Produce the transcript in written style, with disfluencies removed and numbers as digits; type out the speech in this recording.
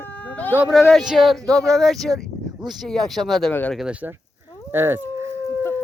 Добрый вечер, добрый вечер. Rusça iyi akşamlar demek arkadaşlar. Evet.